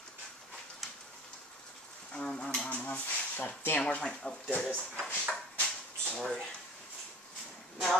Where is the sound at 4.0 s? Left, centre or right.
Centre.